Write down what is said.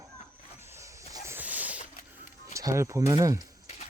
잘 보면은.